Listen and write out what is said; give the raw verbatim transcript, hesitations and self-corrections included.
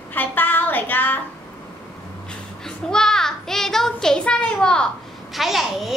係包嚟㗎。哇！你哋都幾犀利喎！睇嚟。